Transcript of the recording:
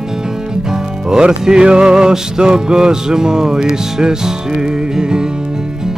Όρθιος στον κόσμο είσαι εσύ.